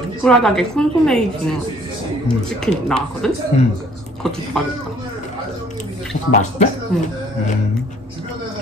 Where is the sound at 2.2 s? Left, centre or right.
Centre.